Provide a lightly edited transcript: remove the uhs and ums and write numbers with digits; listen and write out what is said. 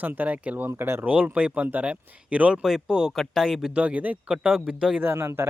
ಅಂತಾರೆ, ಕೆಲವೊಂದು ಕಡೆ ರೋಲ್ ಪೈಪ್ ಅಂತಾರೆ. ಈ ರೋಲ್ ಪೈಪು ಕಟ್ಟಾಗಿ ಬಿದ್ದೋಗಿದೆ, ಕಟ್ಟಾಗಿ ಬಿದ್ದೋಗಿದೆ ಅಂತಾರೆ.